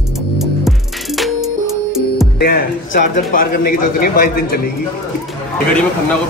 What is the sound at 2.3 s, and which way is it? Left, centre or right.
A man's voice, left.